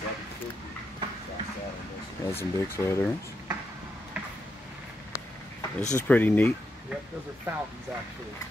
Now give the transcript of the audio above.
Got some big headers. This is pretty neat. Yep, those are fountains actually.